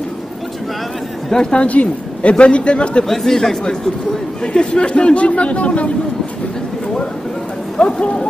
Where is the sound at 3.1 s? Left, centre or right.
Centre.